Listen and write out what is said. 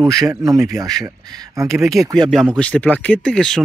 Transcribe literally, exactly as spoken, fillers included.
Luce non mi piace, anche perché qui abbiamo queste placchette che sono.